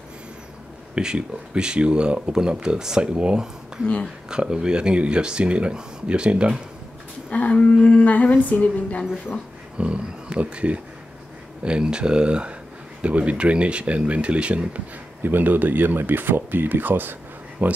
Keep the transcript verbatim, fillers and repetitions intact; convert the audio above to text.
Which you, which you uh, open up the side wall, Yeah. cut away. I think you, you have seen it, right? You have seen it done? Um, I haven't seen it being done before. Hmm, okay. And uh, there will be drainage and ventilation, even though the ear might be floppy, because once